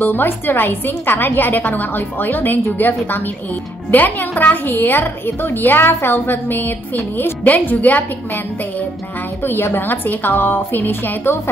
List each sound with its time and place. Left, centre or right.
0.0 s a woman's voice: left
9.4 s a woman's voice: left